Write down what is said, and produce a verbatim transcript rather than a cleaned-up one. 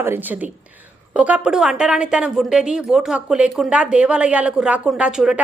సవరించింది. ఒకప్పుడు అంటరానితనం ఉండేది. ఓటు హక్కు లేకుండా, దేవాలయాలకు రాకుండా చూడటం.